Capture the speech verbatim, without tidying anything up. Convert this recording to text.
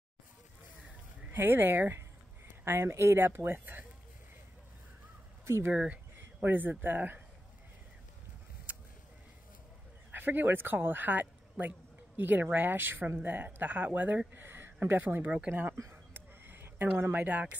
Hey there. I am ate up with fever. What is it? The, I forget what it's called. Hot, like you get a rash from the, the hot weather. I'm definitely broken out. And one of my docs